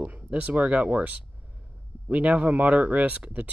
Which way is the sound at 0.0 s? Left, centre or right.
Right.